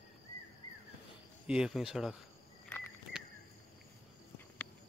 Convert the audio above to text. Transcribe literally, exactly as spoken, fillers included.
ये अपनी सड़क।